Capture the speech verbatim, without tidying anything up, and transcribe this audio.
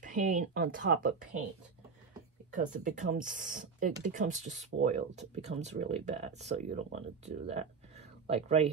Paint on top of paint, because it becomes it becomes just spoiled. It becomes really bad. So you don't want to do that. Like right